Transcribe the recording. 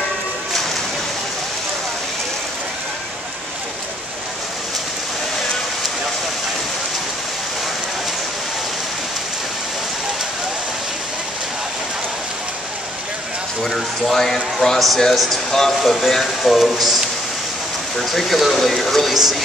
200 fly-in process, tough event, folks, particularly early season.